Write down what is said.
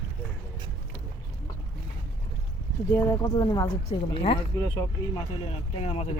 দিয়ে কত জানি মাছ উঠছে এগুলো। হ্যাঁ, মাছগুলো সব এই মাছ হলে ট্যাংরা মাছ হলে।